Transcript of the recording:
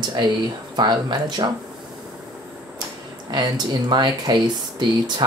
A file manager. And in my case, the